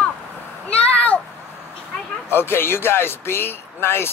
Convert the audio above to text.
No! Okay, you guys be nice.